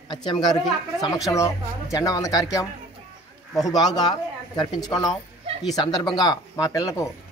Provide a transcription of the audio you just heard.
HM గారికి సమక్షంలో జెండా వందన కార్యక్రమం బహుబాగా జరిపించుకున్నాం. ఈ సందర్భంగా మా పిల్లలకు.